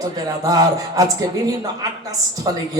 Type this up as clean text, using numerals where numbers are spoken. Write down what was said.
বেরাদার আজকে বিভিন্ন আড্ডা স্থলে গিয়ে।